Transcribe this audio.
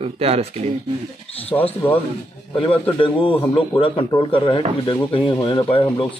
तैयार है इसके लिए? स्वास्थ्य विभाग, पहली बात तो डेंगू हम लोग पूरा कंट्रोल कर रहे हैं कि डेंगू कहीं होने ना पाए। हम लोग।